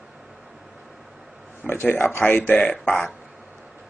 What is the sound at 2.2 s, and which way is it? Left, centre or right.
Speech, left.